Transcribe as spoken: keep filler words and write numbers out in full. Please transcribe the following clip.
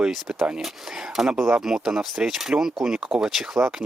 Испытание. Она была обмотана в стрейч-пленку, никакого чехла к